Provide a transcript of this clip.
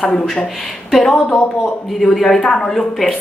Veloce, però dopo, vi devo dire la verità, non le ho perse.